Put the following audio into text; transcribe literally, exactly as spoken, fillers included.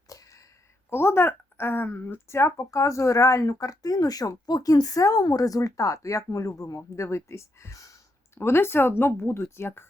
Колода ем, ця показує реальну картину, що по кінцевому результату, як ми любимо дивитись, вони все одно будуть як.